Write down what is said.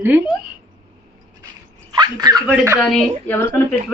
మీ పెట్టుబడికి కానీ ఎవరికైనా పెట్టుబడి.